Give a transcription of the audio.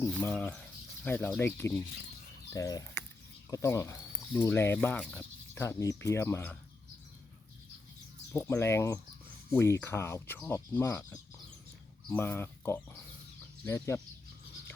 มาให้เราได้กิน แต่ ก็ต้องดูแลบ้างครับ ถ้ามีเพี้ยมา พวกแมลง หวีขาวชอบมากครับ มาเกาะ แล้วจะ